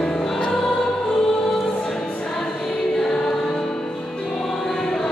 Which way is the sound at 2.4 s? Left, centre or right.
Centre.